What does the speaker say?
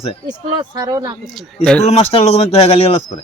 স্কুলত স্যারও না করছে। স্কুল মাস্টার লোক তো গালি গালাজ করে।